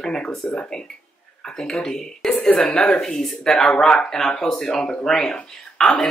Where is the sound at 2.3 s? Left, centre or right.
Left.